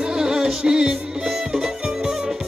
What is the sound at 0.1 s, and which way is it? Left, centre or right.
Music, centre.